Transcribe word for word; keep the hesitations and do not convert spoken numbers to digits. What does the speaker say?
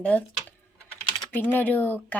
പിന്നൊരു.